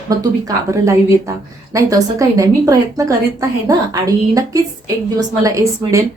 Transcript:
मग तुम्ही का बरं लाईव्ह येता? नाही, तसं काही नाही, मी प्रयत्न करीत आहे ना आणि नक्कीच एक दिवस मला यश मिळेल.